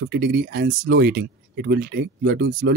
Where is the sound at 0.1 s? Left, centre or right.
Right.